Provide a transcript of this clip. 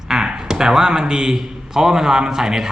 แต่ว่ามันดี เพราะว่ามันเวลามันใส่ใน